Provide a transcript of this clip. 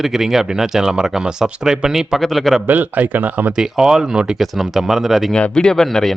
இருக்கிறீங்க அப்படின்னா சேனலை மறக்காம சப்ஸ்கிரைப் பண்ணி பக்கத்தில் இருக்கிற பெல் ஐக்கனை அமர்த்தி ஆல் நோட்டிஃபிகேஷன் அமர்த்த மறந்துடாதீங்க. வீடியோவை நிறைய